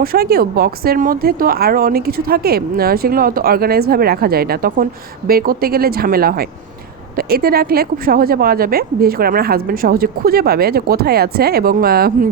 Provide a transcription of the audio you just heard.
সমস্যা হয় কি, বক্সের মধ্যে তো আরও অনেক কিছু থাকে, সেগুলো অত অর্গানাইজভাবে রাখা যায় না, তখন বের করতে গেলে ঝামেলা হয়। তো এতে রাখলে খুব সহজে পাওয়া যাবে, বিশেষ করে আমার হাজব্যান্ড সহজে খুঁজে পাবে যে কোথায় আছে এবং।